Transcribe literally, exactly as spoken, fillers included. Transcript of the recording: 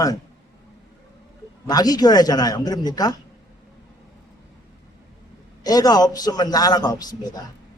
마귀 교회잖아요. 안 그럽니까? 애가 없으면 나라가 없습니다.